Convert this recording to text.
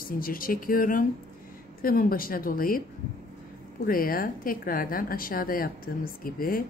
Zincir çekiyorum. Tığımın başına dolayıp buraya tekrardan aşağıda yaptığımız gibi.